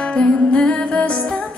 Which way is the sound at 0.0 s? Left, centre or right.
Left.